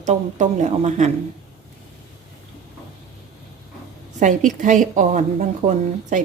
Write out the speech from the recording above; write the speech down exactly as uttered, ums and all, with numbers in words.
ต้มต้มแล้วเอามาหั่น ใส่พริกไทยอ่อนบางคนใส่